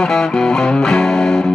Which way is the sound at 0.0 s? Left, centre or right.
Centre.